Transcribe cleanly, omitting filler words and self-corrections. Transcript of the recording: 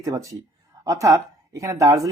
দেখতে পাচ্ছি। অর্থাৎ এখানে দার্জিলিং।